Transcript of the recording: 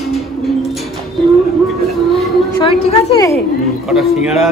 শরীর ঠিক আছে? কটা সিঙ্গারা।